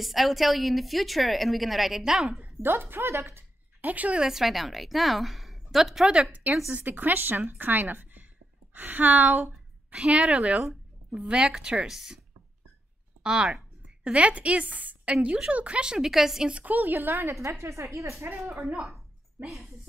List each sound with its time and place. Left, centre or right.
0.0 s a woman's voice: centre
2.6 s a woman's voice: right
3.8 s a woman's voice: right
4.2 s a woman's voice: centre
6.7 s a woman's voice: right
9.8 s a woman's voice: right
13.2 s a woman's voice: centre
16.4 s a woman's voice: right
16.8 s a woman's voice: right
17.3 s a woman's voice: right
19.4 s a woman's voice: centre